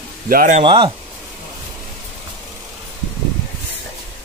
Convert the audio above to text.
जा रहे हैं वहाँ।